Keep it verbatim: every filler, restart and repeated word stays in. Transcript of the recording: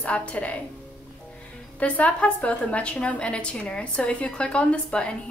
App today. This app has both a metronome and a tuner, so if you click on this button